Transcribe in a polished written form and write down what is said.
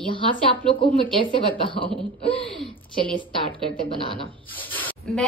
यहाँ से आप लोग को मैं कैसे बताऊं। चलिए स्टार्ट करते बनाना। मैं।